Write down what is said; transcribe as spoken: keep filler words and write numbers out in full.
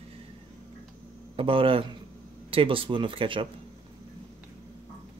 About a tablespoon of ketchup.